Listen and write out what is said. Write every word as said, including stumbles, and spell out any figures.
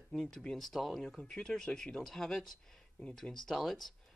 Need to be installed on your computer, so if you don't have it, you need to install it.